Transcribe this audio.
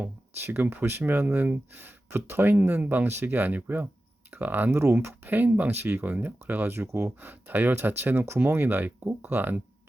지금 보시면은 붙어 있는 방식이 아니고요. 그 안으로 움푹 패인 방식이거든요. 그래가지고 다이얼 자체는 구멍이 나 있고 그 안